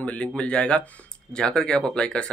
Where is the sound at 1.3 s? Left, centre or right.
Centre.